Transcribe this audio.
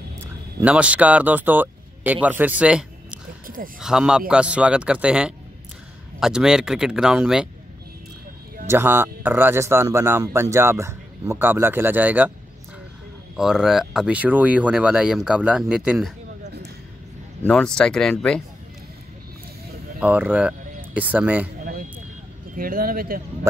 नमस्कार दोस्तों, एक बार फिर से हम आपका स्वागत करते हैं अजमेर क्रिकेट ग्राउंड में, जहां राजस्थान बनाम पंजाब मुकाबला खेला जाएगा और अभी शुरू ही होने वाला है ये मुकाबला। नितिन non striker end पे और इस समय।